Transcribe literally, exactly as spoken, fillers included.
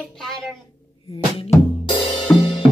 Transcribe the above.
Pattern. Really?